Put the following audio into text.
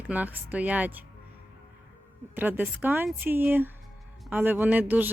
Вікнах стоять традисканції, але вони дуже